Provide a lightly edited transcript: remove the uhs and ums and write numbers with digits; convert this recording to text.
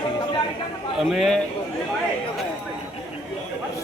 અમે.